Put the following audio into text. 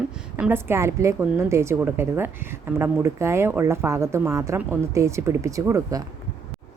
നമ്മുടെ സ്കാൽപ്പിലേക്കൊന്നും തേച്ച് കൊടുക്കരുത്. നമ്മുടെ മുടുക്കായ ഉള്ള ഭാഗത്ത് മാത്രം ഒന്ന് തേച്ച് പിടിപ്പിച്ച് കൊടുക്കുക.